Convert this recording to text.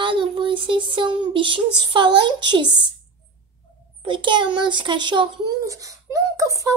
Vocês são bichinhos falantes. Porque meus cachorrinhos nunca